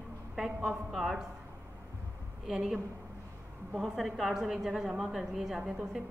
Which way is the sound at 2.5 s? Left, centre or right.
Centre.